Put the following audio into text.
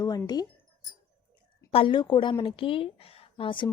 అండి. పళ్ళు కూడా మనకి.